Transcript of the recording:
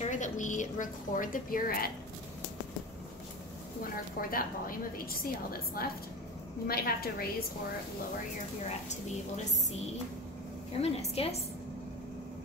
Sure that we record the burette. You want to record that volume of HCl that's left. You might have to raise or lower your burette to be able to see your meniscus.